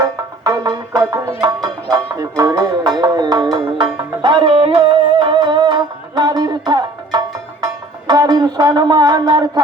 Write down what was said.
কলিকাতা শান্তিপুরে। আরে ও নারীর সম্মান আর।